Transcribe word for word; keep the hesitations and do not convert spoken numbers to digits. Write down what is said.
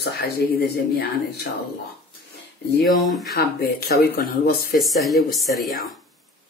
صحة جيدة جميعا إن شاء الله. اليوم حابة أسوي لكم هالوصفة السهلة والسريعة.